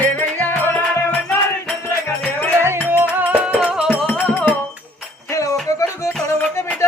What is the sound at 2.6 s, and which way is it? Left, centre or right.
Music, right.